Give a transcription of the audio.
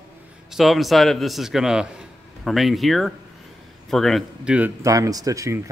Still haven't decided if this is gonna remain here, if we're gonna do the diamond stitching.